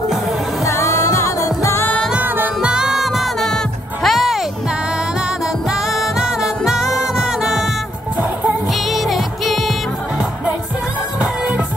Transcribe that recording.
나나나나나나나나. 헤이! 나나나나나나나나. 이 느낌.